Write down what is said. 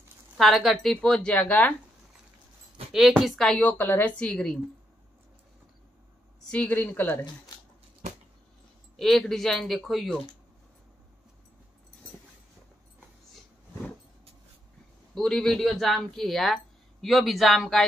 थारा घर ती पहुंच जाएगा। एक इसका यो कलर है, सी ग्रीन, सी ग्रीन कलर है। एक डिजाइन देखो यो, पूरी वीडियो जाम की है, यो भी जाम का।